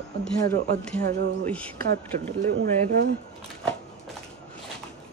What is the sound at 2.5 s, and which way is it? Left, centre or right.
Speech, right.